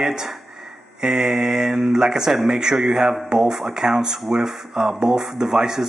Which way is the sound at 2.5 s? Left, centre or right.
Centre.